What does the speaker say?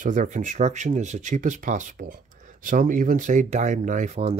So their construction is the cheapest possible. Some even say dime knife on